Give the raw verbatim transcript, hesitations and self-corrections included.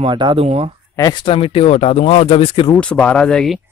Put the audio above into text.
हटा दूंगा, एक्स्ट्रा मिट्टी को हटा दूंगा, और जब इसकी रूट्स बाहर आ जाएगी।